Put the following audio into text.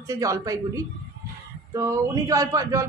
হচ্ছে জলপাইগুড়ি। তো উনি।